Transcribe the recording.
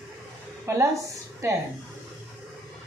plus 10।